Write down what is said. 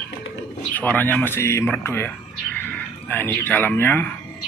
Suaranya masih merdu ya. Nah, ini di dalamnya.